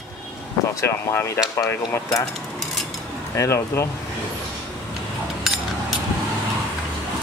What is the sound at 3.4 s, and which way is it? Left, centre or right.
Speech, left.